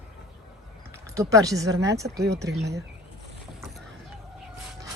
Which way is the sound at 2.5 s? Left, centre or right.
Right.